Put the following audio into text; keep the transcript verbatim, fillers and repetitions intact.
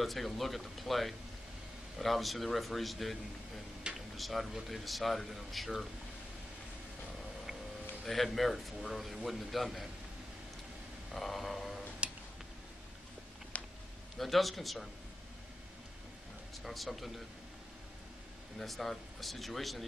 To take a look at the play, but obviously the referees did and, and, and decided what they decided, and I'm sure uh, they had merit for it or they wouldn't have done that. Uh, that does concern me. You know, it's not something that, and that's not a situation that